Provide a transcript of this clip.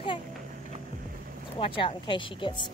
Okay. Let's watch out in case she gets